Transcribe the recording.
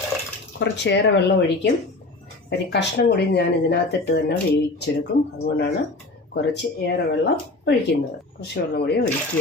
കുറച്ചേറെ വെള്ളം ഒഴിക്കും. ഒരു കഷ്ണം കൂടി ഞാൻ ഇതിനകത്തിട്ട് തന്നെ വേവിച്ചെടുക്കും. അതുകൊണ്ടാണ് കുറച്ച് ഏറെ വെള്ളം ഒഴിക്കുന്നത്. കുറച്ച് വെള്ളം കൂടി ഒഴിക്കുക.